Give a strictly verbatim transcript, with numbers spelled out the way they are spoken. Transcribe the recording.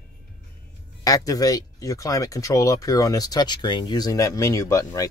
Activate your climate control up here on this touchscreen using that menu button right